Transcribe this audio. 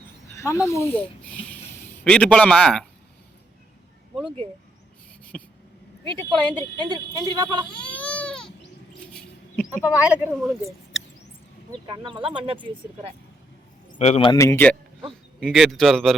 மாமா முழுங்கு. வீட்டுக்கு போலாமா? முழுங்கு. வீட்டுக்கு போலாம். எந்திரி எந்திரி எந்திரி, வா போலாம். அப்ப வாயில இருக்கிறது முழுங்கு. ஒரு கண்ணமெல்லாம் மண்ணப்பி வச்சிருக்கிற. வேறு மண் இங்கே இங்கே எடுத்துட்டு வரது பாரு.